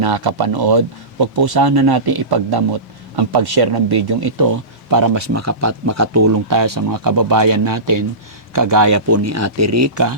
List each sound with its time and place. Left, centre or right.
0.0 s speech: right